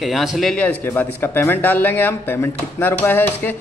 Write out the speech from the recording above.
यहाँ से ले लिया। इसके बाद इसका पेमेंट डाल लेंगे हम। पेमेंट कितना रुपया है इसके।